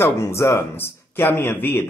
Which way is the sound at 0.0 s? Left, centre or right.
Left.